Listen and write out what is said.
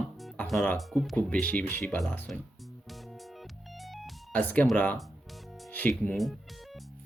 আপনারা খুব খুব বেশি বেশি ভালা আছইন। আজকে আমরা শিখমু।